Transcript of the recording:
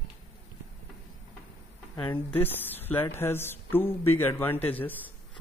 And this flat has two big advantages.